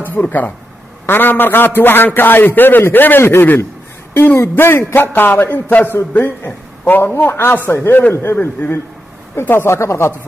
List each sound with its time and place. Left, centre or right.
0.2 s a man's voice: left